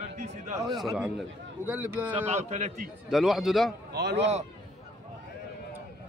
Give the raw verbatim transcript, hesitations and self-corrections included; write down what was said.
الصلاة على النبي. وقلب سبعة وثلاثين. ده لوحده ده؟ آه لوحده.